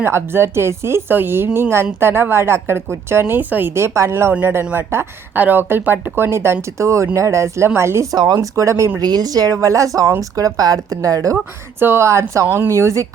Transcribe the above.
Observe చేసి, so evening అంతా వాడు అక్కడ కూర్చొని సో ఇదే పనిలో ఉన్నాడు అనమాట. ఆ రోకలు పట్టుకొని దంచుతూ ఉన్నాడు అసలు. మళ్ళీ సాంగ్స్ కూడా మేము రీల్స్ చేయడం వల్ల సాంగ్స్ కూడా పాడుతున్నాడు. సో ఆ సాంగ్ మ్యూజిక్.